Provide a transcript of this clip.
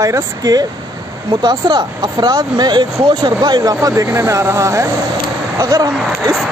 Virus के मुतासरा अफराद में एक होशरुबा इजाफ़ा देखने में आ रहा है। अगर हम इस